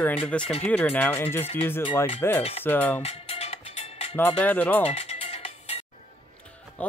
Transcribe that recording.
Into this computer now and just use it like this, so not bad at all.